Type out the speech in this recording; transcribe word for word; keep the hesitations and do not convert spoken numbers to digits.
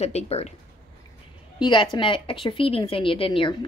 The big bird. You got some extra feedings in you, didn't you?